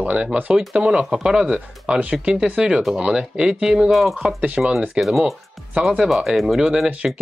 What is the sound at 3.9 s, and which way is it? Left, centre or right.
Speech, centre.